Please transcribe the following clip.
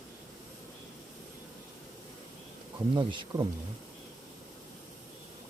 겁나게 시끄럽네.